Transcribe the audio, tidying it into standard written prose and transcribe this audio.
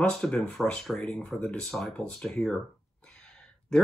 Must have been frustrating for the disciples to hear. Their